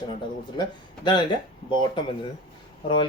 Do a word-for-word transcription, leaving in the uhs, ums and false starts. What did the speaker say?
കേട്ടോ അത് കൊടുത്തിട്ടുള്ളത്. ഇതാണ് അതിന്റെ ബോട്ടം വരുന്നത്. റോയൽ.